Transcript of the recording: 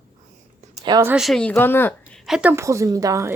제가 사실 이거는 했던 포즈입니다.